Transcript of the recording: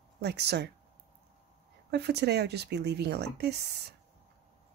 Like so. But for today, I'll just be leaving it like this.